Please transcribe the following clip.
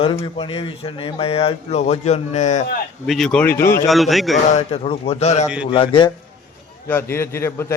ગરમી પણ એવી છે ને એમાં આટલો વજન ને બીજી ઘોડી ધ્રુવ ચાલુ થઈ ગઈ. એટલે થોડુંક વધારે આકરું લાગે. ધીરે ધીરે બધા.